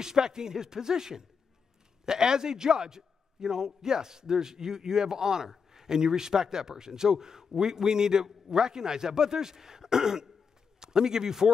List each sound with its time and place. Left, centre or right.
0.0 s a man's voice: centre